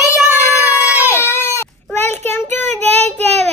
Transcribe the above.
Welcome to Day.